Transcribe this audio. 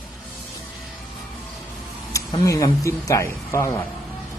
ถ้ามีน้ำจิ้มไก่ก็อร่อย